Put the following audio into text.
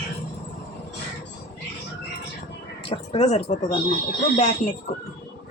కరెక్ట్గా సరిపోతుంది అనమాట. ఇప్పుడు బ్యాక్ నెక్.